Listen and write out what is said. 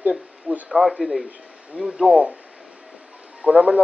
With cartilage, new dome, columnar.